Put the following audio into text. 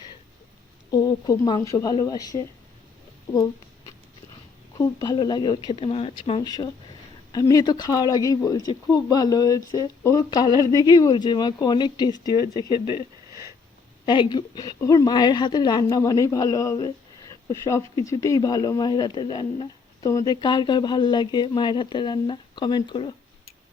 ও খুব মাংস ভালোবাসে, ও খুব ভালো লাগে ওর খেতে মাছ মাংস। আর মেয়ে তো খাওয়ার আগেই বলছে খুব ভালো হয়েছে। ও কালার দেখেই বলছে মা অনেক টেস্টি হয়েছে খেতে। ওর মায়ের হাতের রান্না মানেই ভালো হবে, ও সব কিছুতেই ভালো মায়ের হাতের রান্না। তোমাদের কার কার ভালো লাগে মায়ের হাতের রান্না কমেন্ট করো।